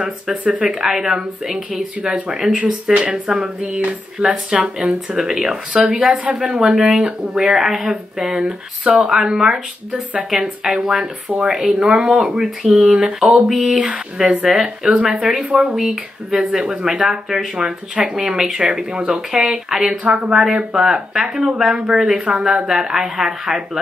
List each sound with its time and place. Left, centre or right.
0.0 s speech: right
0.7 s speech: centre
2.5 s speech: right
12.0 s speech: centre
20.0 s speech: right
20.3 s speech: centre